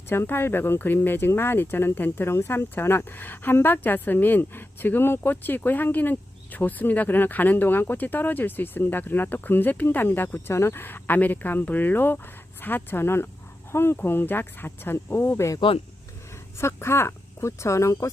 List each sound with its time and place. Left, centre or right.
0.1 s speech: left
16.6 s speech: left